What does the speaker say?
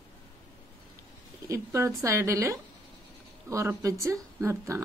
ഇപ്പുറത്തെ സൈഡിൽ ഉറപ്പിച്ച് നിർത്തണം.